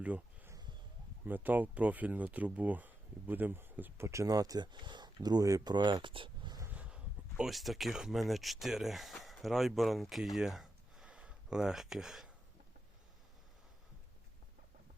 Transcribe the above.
Метал, профільну трубу, і будемо починати другий проект. Ось таких в мене 4 райборонки є легких.